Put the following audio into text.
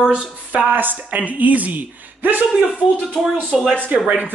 Fast and easy. This will be a full tutorial, so let's get right into